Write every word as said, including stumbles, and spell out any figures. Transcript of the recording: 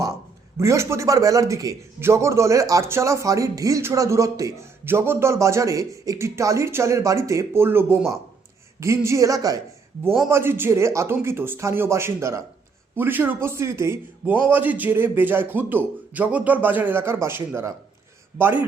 বৃহস্পতিবার বেলার দিকে জগদ্দলের আটচালা ফাঁড়ির ঢিল ছোড়া দূরত্বে জগদ্দল বাজারে একটি টালির চালের বাড়িতে পড়ল বোমা। ঘিঞ্জি এলাকায় বোমাবাজির জেরে আতঙ্কিত স্থানীয় বাসিন্দারা। পুলিশের উপস্থিতিতেই বোমাবাজির জেরে বেজায় ক্ষুব্ধ জগদ্দল বাজার এলাকার বাসিন্দারা। বাড়ির।